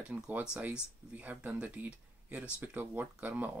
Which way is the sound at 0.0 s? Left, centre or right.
Centre.